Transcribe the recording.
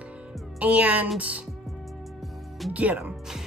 and get them.